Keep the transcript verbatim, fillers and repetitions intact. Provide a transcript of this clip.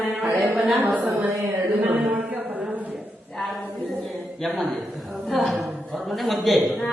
ಹಳೆ ಮನೆ ಹೊಸ ಮನೆ ಎರಡು. ಮನೆ ನೋಡ್ಕೆ. ಯಾರ ಮನೆ? ಎಮ್ಮನೆ ಅವ್ರ ಮನೆ ಮಧ್ಯೆ.